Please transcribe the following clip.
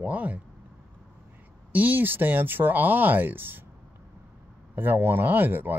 Why? E stands for eyes. I got one eye that